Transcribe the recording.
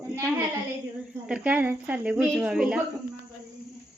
तर काय नाही, चालले गोजुबावीला.